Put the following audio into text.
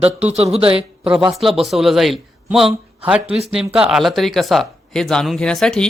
दत्तूचं हृदय प्रभासला बसवलं जाईल. मग हा ट्विस्ट नेमका आला तरी कसा, हे जाणून घेण्यासाठी.